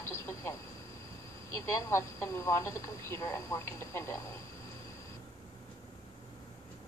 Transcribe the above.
With hints. He then lets them move on to the computer and work independently.